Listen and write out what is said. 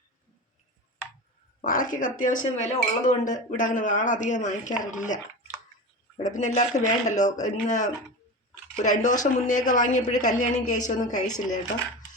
വാളയ്ക്കൊക്കെ അത്യാവശ്യം വില ഉള്ളതുകൊണ്ട് ഇവിടെ അങ്ങനെ വാള അധികം വാങ്ങിക്കാറില്ല. ഇവിടെ പിന്നെ എല്ലാവർക്കും വേണ്ടല്ലോ. ഇന്ന് 2 വർഷം മുന്നേയൊക്കെ വാങ്ങിയപ്പോഴേ കല്യാണി കേശൊന്നും കഴിച്ചില്ല കേട്ടോ.